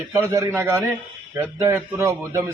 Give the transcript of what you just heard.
ఎక్కడ జరిగినా కానీ పెద్ద ఎత్తున ఉద్యమి.